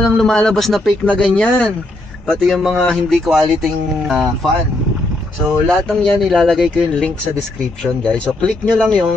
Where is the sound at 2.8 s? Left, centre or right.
Centre.